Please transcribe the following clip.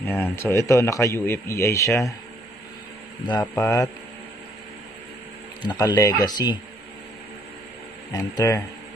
Yan. So ito naka UEFI siya. Dapat naka legacy. Enter.